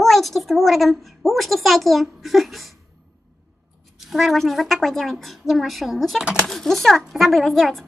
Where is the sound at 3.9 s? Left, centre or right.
Centre.